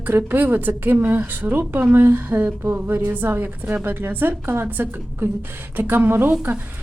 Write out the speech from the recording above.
Кріпив такими шурупами, повирізав, як треба для зеркала. Це така морока.